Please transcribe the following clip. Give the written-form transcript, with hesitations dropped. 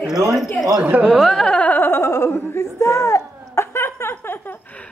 Really? Oh, Whoa! Who's that?